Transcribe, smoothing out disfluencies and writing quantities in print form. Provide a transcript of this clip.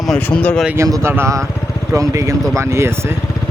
সুন্দর করে কিন্তু তারা টংটি কিন্তু বানিয়েছে।